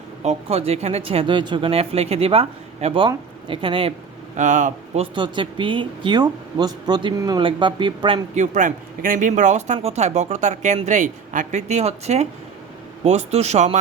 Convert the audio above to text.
অক্ষ যেখানে ছেদ হয়েছে ওখানে এফ লিখে দিবা এবং এখানে বস্তু হচ্ছে পি কিউ, প্রতিবিম্ব লিখবা P prime Q prime. এখানে বিম্বের অবস্থান কোথায়? বক্রতার কেন্দ্রেই। আকৃতি হচ্ছে বস্তু সমান।